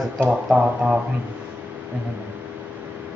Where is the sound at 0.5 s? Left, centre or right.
Centre.